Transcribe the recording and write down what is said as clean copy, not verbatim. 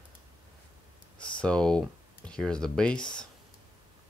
So here's the base.